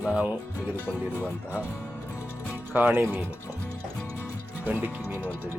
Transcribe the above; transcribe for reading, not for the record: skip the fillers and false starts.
ನಾವು ತೆಗೆದುಕೊಂಡಿರುವಂತಹ ಕಾಣೆ ಮೀನು, ಗಂಡಕಿ ಮೀನು ಅಂತೇಳಿ.